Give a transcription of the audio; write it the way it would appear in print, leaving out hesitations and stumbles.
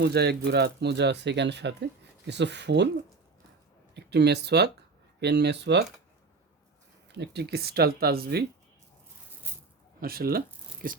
মোজা, এক জোড়া হাত মোজা আছে এখানে, সাথে কিছু ফুল, একটি মেসওয়াক, পেন মেসওয়াক, একটি ক্রিস্টাল তাসবি, মাশাআল্লাহ।